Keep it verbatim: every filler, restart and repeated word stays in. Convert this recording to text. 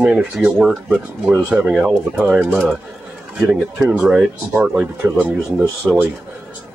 Managed to get work, but was having a hell of a time uh, getting it tuned right, partly because I'm using this silly